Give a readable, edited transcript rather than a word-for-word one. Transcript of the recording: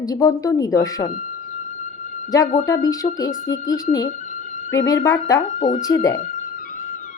জীবন্ত নিদর্শন, যা গোটা বিশ্বকে শ্রীকৃষ্ণের প্রেমের বার্তা পৌঁছে দেয়।